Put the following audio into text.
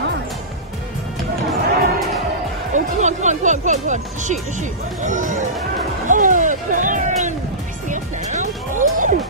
Oh, come on, come on, come on, come on, come on. Just shoot, just shoot. Oh, come on. Piss me off now. Oh.